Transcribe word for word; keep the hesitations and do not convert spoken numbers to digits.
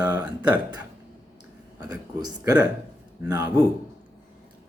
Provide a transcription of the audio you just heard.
ಅಂತ ಅರ್ಥ. ಅದಕ್ಕೋಸ್ಕರ ನಾವು.